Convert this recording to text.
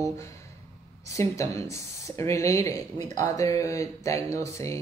Symptoms related with other diagnoses.